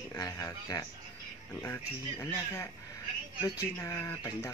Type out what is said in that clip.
Alaga. Ang aking alaga, Lucina Pandak.